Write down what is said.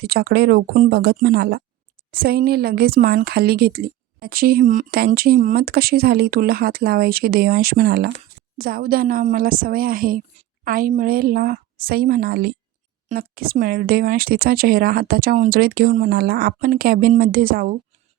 तिच्याकडे रोखून बघत म्हणाला. सईने लगेच मान खाली घेतली. त्यांची हिंमत कशी झाली तुला हात लावायची? देवांश म्हणाला. जाऊ द्या ना, मला सवय आहे. आई मिळेल ना? सई म्हणाली. नक्कीच मिळेल. देवांश तिचा चेहरा हाताच्या ओंजळीत घेऊन म्हणाला. आपण कॅबिनमध्ये जाऊ.